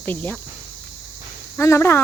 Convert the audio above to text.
ഇല്ല. ആ നമ്മുടെ.